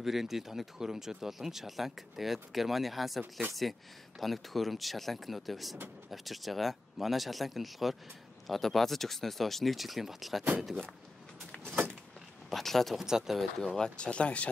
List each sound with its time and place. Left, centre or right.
0.0 s speech: centre
12.4 s speech: centre
13.0 s speech: centre
13.6 s speech: centre